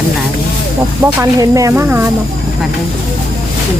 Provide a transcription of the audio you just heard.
หลาย บ่ฝันเห็นแม่มาหาบ่ ฝันเลย